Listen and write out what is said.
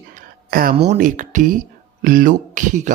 এমন একটি লক্ষ্মী।